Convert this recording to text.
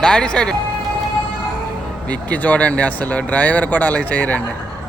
Daddy side Vicky చూడండి, అసలు driver కూడా అలా చేయరండి.